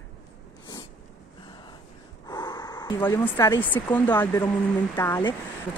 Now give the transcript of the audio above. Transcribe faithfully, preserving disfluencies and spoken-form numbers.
Vi voglio mostrare il secondo albero monumentale.